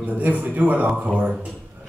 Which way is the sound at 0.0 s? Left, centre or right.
Right.